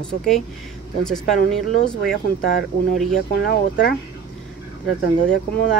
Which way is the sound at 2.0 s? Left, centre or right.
Left.